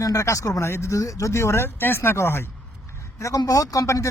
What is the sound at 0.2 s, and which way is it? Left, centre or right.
Speech, left.